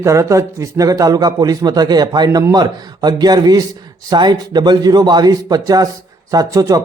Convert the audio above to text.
તરત જ વિસનગર તાલુકા પોલીસ મથકે એફઆઈઆર નંબર 11206002250 754.